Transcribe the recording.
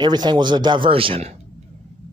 Everything was a diversion.